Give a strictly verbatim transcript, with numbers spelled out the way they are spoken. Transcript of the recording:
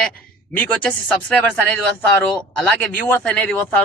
మీకు వచ్చేసి సబ్స్క్రైబర్స్ అనేది వస్తారు, అలాగే వ్యూవర్స్ అనేది వస్తారు.